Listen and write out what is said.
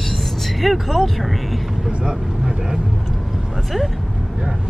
It's too cold for me. Was that my dad? Was it? Yeah.